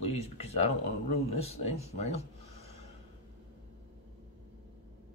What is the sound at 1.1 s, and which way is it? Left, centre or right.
Speech, centre.